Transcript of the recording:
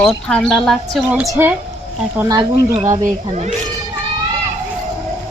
ঠান্ডা লাগছে বলছে, এখন আগুন ধরাবে এখানে।